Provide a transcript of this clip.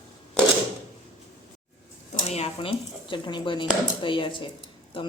તો અહીંયા આપણી ચટણી બનીને તૈયાર છે. તમને.